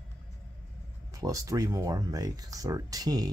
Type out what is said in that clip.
Plus 3 more make 13.